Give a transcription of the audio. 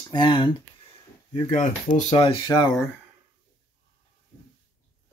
And you've got a full-size shower.